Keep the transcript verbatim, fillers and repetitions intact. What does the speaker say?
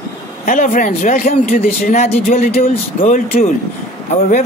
Hello friends, welcome to the Shrinathji Jewellery Tools Gold Tool. Our web